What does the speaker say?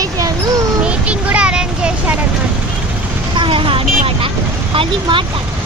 Meeting కూడా arrange చేశాడనమాట. అది మాట.